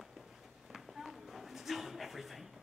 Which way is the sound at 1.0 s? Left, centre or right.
Centre.